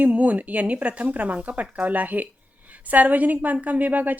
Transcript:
Moon यांनी प्रथम क्रमांक पटकावला आहे. सार्वजनिक बांधकाम विभागाच्या.